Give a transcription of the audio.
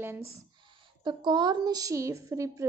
The corn sheaf.